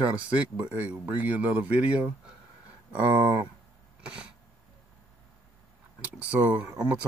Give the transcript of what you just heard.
Kind of sick, but hey, we'll bring you another video. So I'm gonna talk.